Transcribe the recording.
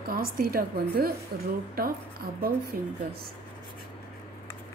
Cos தீட்டாக்கு வந்து root of above fingers.